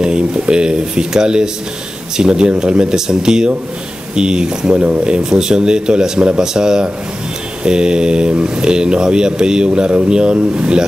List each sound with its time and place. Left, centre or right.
0.0 s speech: centre